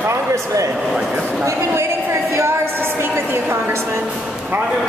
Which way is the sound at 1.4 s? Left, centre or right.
Right.